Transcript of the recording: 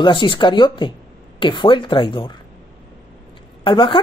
Judas Iscariote, que fue el traidor. Al bajar